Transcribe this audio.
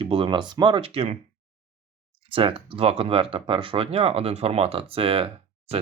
Були в нас марочки. Це два конверта першого дня, один формата це.